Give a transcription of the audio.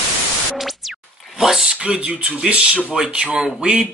What's good, YouTube? It's your boy Q, and we